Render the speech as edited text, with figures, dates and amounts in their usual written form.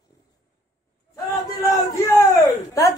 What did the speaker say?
Salam di lau thiu. Tat.